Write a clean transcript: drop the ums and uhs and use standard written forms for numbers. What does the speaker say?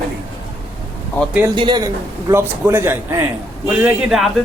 ও, তেল দিলে গ্লোভস গলে যায়? হ্যাঁ, বলে যায় কি। হাতে।